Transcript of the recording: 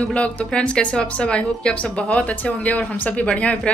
Blog. तो friends कैसे हो आप सब? I hope कि आप सब बहुत अच्छे होंगे और हम सब भी बढ़िया हैं।